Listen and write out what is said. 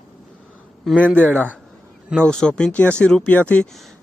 મેંદરડા 985 રૂપિયાથી.